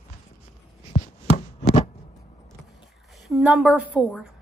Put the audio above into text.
Number 4.